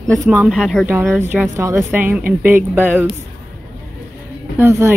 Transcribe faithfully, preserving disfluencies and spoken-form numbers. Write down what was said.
This mom had her daughters dressed all the same in big bows. I was like,